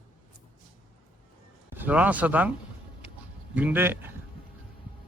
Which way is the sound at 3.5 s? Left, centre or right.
Centre.